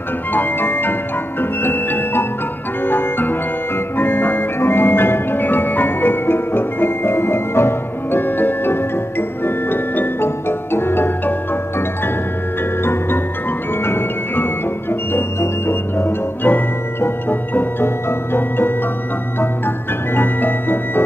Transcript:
(no speech)